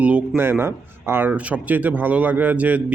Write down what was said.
লোক নেয় না। আর সবচাইতে ভালো লাগা যে।